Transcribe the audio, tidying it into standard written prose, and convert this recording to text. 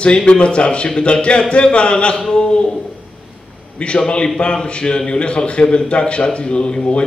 נמצאים במצב שבדרכי הטבע אנחנו... מישהו אמר לי פעם שאני הולך על חבל דק, שאלתי אם הוא רואה.